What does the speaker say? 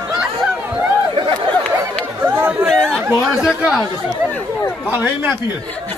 Agora você casa, só. Falei, minha filha.